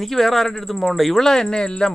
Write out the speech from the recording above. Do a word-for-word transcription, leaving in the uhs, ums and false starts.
എനിക്ക് വേറെ ആരുടെ അടുത്തും പോകണ്ട, ഇവളാ എന്നെ എല്ലാം.